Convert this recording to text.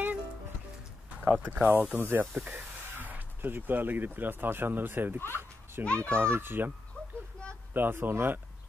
Kalktık, kahvaltımızı yaptık. Çocuklarla gidip biraz tavşanları sevdik. Şimdi bir kahve içeceğim. Daha sonra